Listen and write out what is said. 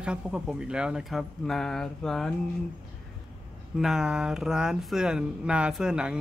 ครับพบกับผมอีกแล้วนะครับ นาร้านเสื้อนาเสื้อหนัง